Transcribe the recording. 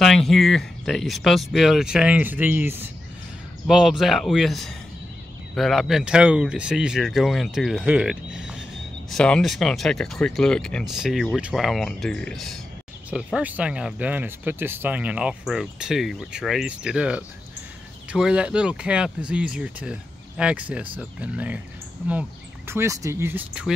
Thing here that you're supposed to be able to change these bulbs out with, but I've been told it's easier to go in through the hood. So I'm just going to take a quick look and see which way I want to do this. So the first thing I've done is put this thing in off-road 2, which raised it up to where that little cap is easier to access up in there. I'm going to twist it. You just twist.